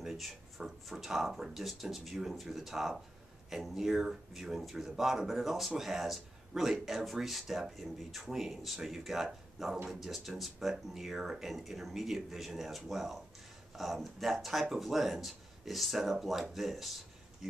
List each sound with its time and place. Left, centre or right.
0.0 s speech: centre